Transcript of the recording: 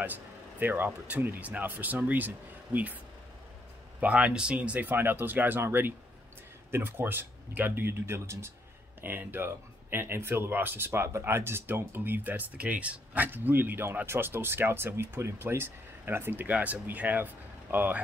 Their opportunities. Now, if for some reason we behind the scenes they find out those guys aren't ready, then of course you got to do your due diligence and fill the roster spot. But I just don't believe that's the case. I really don't. I trust those scouts that we've put in place, and I think the guys that we have.